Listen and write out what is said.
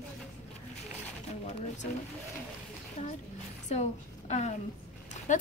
My water is so bad. So, let's